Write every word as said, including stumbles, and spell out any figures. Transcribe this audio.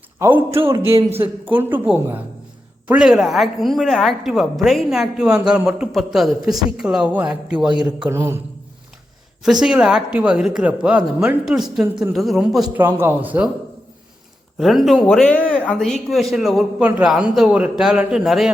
Outdoor கேம்ஸுக்கு கொண்டு போங்க பிள்ளைகளை. ஆக் உண்மையிலே ஆக்டிவாக, பிரெயின் ஆக்டிவாக இருந்தாலும் மட்டும் பத்தாது, ஃபிசிக்கலாகவும் ஆக்டிவாக இருக்கணும். ஃபிசிக்கல் ஆக்டிவாக இருக்கிறப்ப அந்த மென்டல் ஸ்ட்ரென்த்துன்றது ரொம்ப ஸ்ட்ராங்காகும் சார். ரெண்டும் ஒரே அந்த ஈக்குவேஷனில் ஒர்க் பண்ணுற அந்த ஒரு டேலண்ட்டு நிறைய.